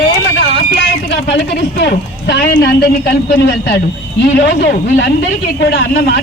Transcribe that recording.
ప్రేమగా ఆప్యాయతగా పలకరిస్తూ సాయన్న అందరినీ కలుపుకొని వెళ్తాడు. ఈ రోజు వీళ్ళందరికీ కూడా అన్న.